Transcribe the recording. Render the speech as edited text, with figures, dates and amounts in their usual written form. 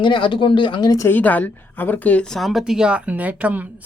അതുകൊണ്ട് അങ്ങനെ ചെയ്താൽ അവർക്ക് സാമ്പത്തിക നേട്ടം.